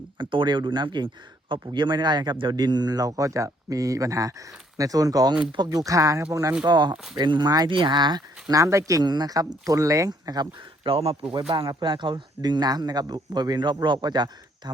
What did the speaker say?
มันโตเร็วดูดน้ำเก่ง ก็ปลูกเยอะไม่ได้นะครับ เดี๋ยวดินเราก็จะมีปัญหา ในโซนของพวกยูคานะครับพวกนั้นก็เป็นไม้ที่หาน้ำได้เก่งนะครับทนแล้งนะครับ เราก็มาปลูกไว้บ้างครับเพื่อให้เขาดึงน้ำนะครับบริเวณรอบๆ ก็จะทำ